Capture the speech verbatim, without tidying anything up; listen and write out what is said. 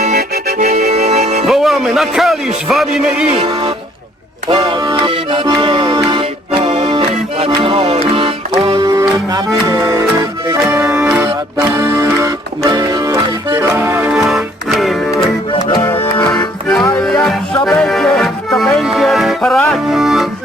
Wołamy na Kalisz, wabimy ich. A jak trzeba będzie, to będzie prać.